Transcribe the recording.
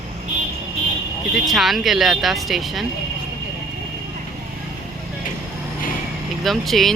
किती छान केलं आता स्टेशन, एकदम चेंज.